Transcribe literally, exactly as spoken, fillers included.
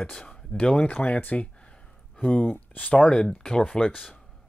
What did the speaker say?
It's Dylan Clancy, who started Killer Flicks.